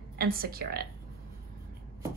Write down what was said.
And secure it.